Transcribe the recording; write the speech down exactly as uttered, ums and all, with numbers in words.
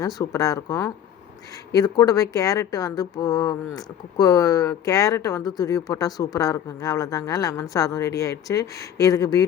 சூப்பராக இருக்கும். இது கூடவே கேரட்டு வந்து போ கேரட்டை வந்து துருவி போட்டால் சூப்பராக இருக்குங்க. அவ்வளோதாங்க, லெமன் சாதம் ரெடி ஆகிடுச்சு. இதுக்கு பீ.